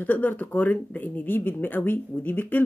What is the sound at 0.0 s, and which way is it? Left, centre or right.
Speech, left.